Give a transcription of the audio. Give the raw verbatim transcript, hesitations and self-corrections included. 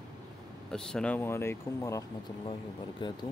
আসসালামু আলাইকুম রহমতুল্লাহি বারকাতু।